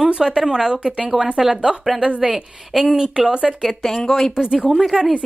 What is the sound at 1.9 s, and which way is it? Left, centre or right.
A woman's voice, right.